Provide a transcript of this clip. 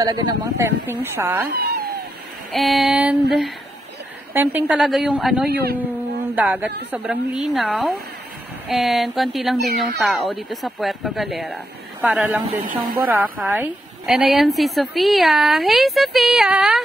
Talaga namang tempting siya. And tempting talaga yung ano, yung dagat kasi sobrang linaw. And konti lang din yung tao dito sa Puerto Galera. Para lang din siyang Boracay. And ayan si Sofia. Hey, Sofia!